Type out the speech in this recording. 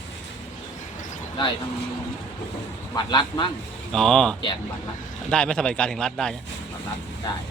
ได้ทางบัตรรัฐมั้ง อ๋อ แจกบัตรรัฐ ได้ไหมสวัสดิการแห่งรัฐได้นะ บัตรรัฐได้